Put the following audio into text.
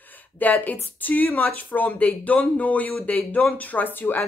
That it's too much from, they don't know you, they don't trust you, and